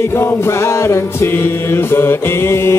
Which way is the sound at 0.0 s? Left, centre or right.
Left.